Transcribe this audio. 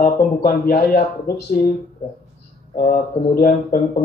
Pembukuan biaya produksi, ya. Kemudian.